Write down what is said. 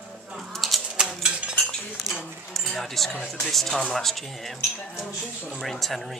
Yeah, I discovered that this time last year, when we were in Tenerife,